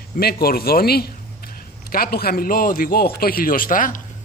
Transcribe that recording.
Με κορδόνι, κάτω χαμηλό οδηγό 8 χιλιοστά.